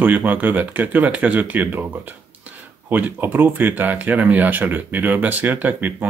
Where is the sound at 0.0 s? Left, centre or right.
Right.